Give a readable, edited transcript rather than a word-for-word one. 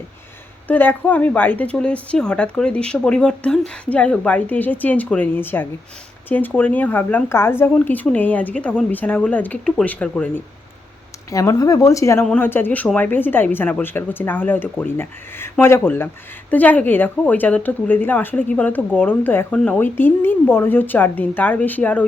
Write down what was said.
তো দেখো আমি বাড়িতে চলে এসেছি, হঠাৎ করে দৃশ্য পরিবর্তন। যাই হোক, বাড়িতে এসে চেঞ্জ করে নিয়েছি আগে। চেঞ্জ করে নিয়ে ভাবলাম কাজ যখন কিছু নেই আজকে, তখন বিছানাগুলো আজকে একটু পরিষ্কার করে নিই। এমনভাবে বলছি যেন মনে হচ্ছে আজকে সময় পেয়েছি তাই বিছানা পরিষ্কার করছি, না হলে হয়তো করি না, মজা করলাম। তো যাই হোক, এই দেখো ওই চাদরটা তুলে দিলাম। আসলে কী বলতো, গরম তো এখন না, ওই 3 দিন বড় জোর 4 দিন, তার বেশি আর ওই।